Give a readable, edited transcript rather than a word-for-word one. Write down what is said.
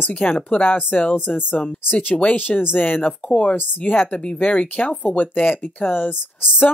We kind of put ourselves in some situations. And of course, you have to be very careful with that because some